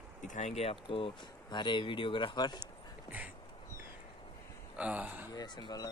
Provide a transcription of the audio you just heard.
दिखाएंगे आपको हमारे वीडियोग्राफर। ये संगोला।